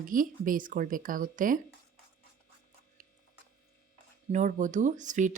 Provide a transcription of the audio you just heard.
ಬೇಯಿಸ್ಕೊಳ್ಬೇಕಾಗುತ್ತೆ. ನೋಡ್ಬೋದು, ಸ್ವೀಟ್.